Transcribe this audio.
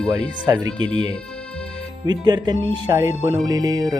दिवाळी साजरी केली आहे. विद्यार्थ्यांनी शाळेत बनवलेले.